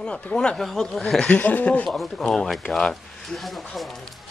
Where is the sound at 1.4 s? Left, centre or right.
Left.